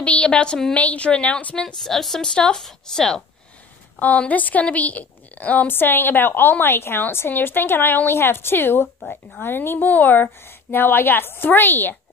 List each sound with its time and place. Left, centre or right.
0.0 s a woman's voice: centre
1.8 s a woman's voice: centre
4.0 s a woman's voice: left